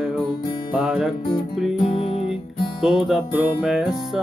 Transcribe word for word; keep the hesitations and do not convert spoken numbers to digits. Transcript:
Para cumprir toda promessa.